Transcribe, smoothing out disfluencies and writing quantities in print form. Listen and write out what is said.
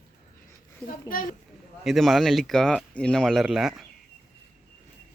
இது மலை நெல்லிக்காய், இன்னும் வளரல.